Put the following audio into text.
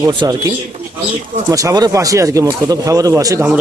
পড়ছে আর কি, মানে সাভারের পাশে আর কি, মোট কথা সাভারের পাশে ধামুরা।